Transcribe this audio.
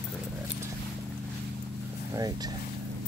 Correct. All right.